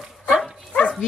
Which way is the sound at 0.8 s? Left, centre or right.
Left.